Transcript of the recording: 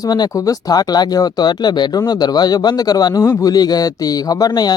મને ખૂબ જ થાક લાગ્યો હતો, એટલે બેડરૂમનો દરવાજો બંધ કરવાનું હું ભૂલી ગઈ હતી. ખબર નહીં.